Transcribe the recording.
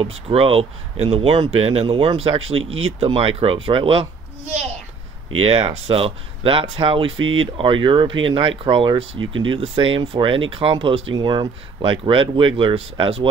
Grow in the worm bin, and the worms actually eat the microbes, right, Will? Yeah. Yeah, so that's how we feed our European nightcrawlers. You can do the same for any composting worm like red wigglers as well.